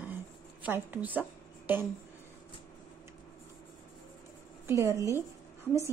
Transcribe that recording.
है। 5 2 ज़ा 10। क्लियरली हमें।